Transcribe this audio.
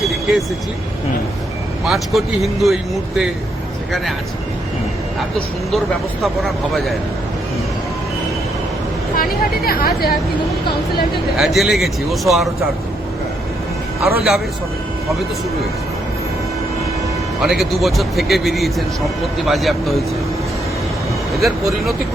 দেখে এসেছি, 5 কোটি হিন্দু এই মুহূর্তে সেখানে আছে। এত সুন্দর ব্যবস্থাপনা ভাবা যায় না। পানিহাটিতে আজ তৃণমূল কাউন্সিলরকে হ্যাঁ, জেলে গেছি, ও সহ আরো চারজন, আরো যাবে। সবে সবে তো শুরু হয়েছে। অনেকে 2 বছর থেকে বেরিয়েছেন, সম্পত্তি বাজেয়াপ্ত হয়েছে। এদের পরিণতি।